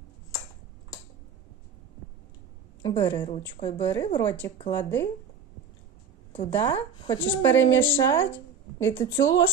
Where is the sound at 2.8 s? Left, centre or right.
Centre.